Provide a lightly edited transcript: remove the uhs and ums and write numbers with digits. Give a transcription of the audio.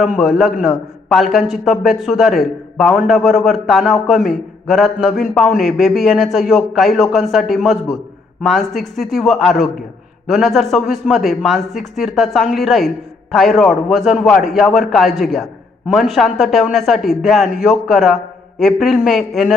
लग्न, पालकांची तब्येत सुधारेल. भावंडाबरोबर तणाव कमी. घरात नवीन पाहुणे, बेबी येण्याचा योग काही लोकांसाठी मजबूत. मानसिक स्थिती व आरोग्य. 2026मध्ये मानसिक स्थिरता चांगली राहील. थायरॉइड, वजन वाढ यावर काळजी घ्या. मन शांत ठेवण्यासाठी ध्यान, योग करा. April, May.